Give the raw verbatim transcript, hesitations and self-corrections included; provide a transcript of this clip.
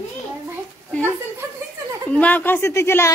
ᱢᱟ ᱚᱠᱟ ᱥᱮᱫ ᱛᱮ ᱪᱟᱞᱟᱜᱼᱟ?